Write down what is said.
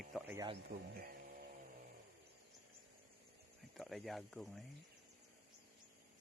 Tok le jagung deh. Tok le jagung ni.